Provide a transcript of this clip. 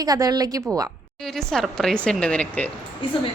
കഥകളിലേക്ക് പോവാം. ഒരു സർപ്രൈസ് ഉണ്ട് നിനക്ക്.